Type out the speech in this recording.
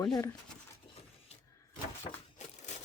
Колір.